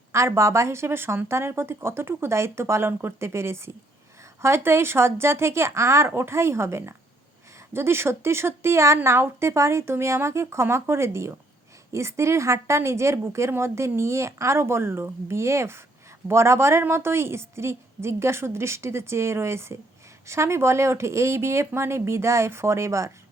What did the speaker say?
আর বাবা হিসেবে সন্তানের প্রতি কতটুকু দায়িত্ব পালন করতে পেরেছি। হয়তো এই শয্যা থেকে আর ওঠাই হবে না। যদি সত্যি সত্যি আর না উঠতে পারি, তুমি আমাকে ক্ষমা করে দিও। স্ত্রীর হাতটা নিজের বুকের মধ্যে নিয়ে আরও বলল, বিএফ। বরাবরের মতোই স্ত্রী জিজ্ঞাসু দৃষ্টিতে চেয়ে রয়েছে। স্বামী বলে ওঠে, এই বিএফ মানে বিদায় ফরএভার।